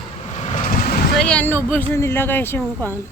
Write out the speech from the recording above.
So, ayan, nubos na nila guys yung kwan.